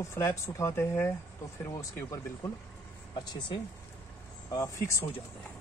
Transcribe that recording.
Flaps उठाते हैं तो फिर वो उसके ऊपर बिल्कुल अच्छे से फिक्स हो जाते हैं।